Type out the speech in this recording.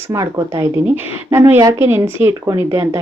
ಮಾಡ್ಕೋತಾ ಇದ್ದೀನಿ. ನಾನು ಯಾಕೆ ನೆನೆಸಿ ಇಟ್ಕೊಂಡಿದ್ದೆ ಅಂತ.